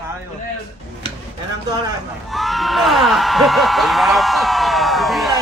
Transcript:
แนะนำตัวหน่อย ครับ